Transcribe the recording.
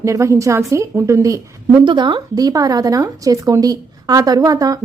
నిర్వహించాల్సి ఉంటుంది. ముందుగా దీపారాధన చేసుకోండి. ఆ తరువాత.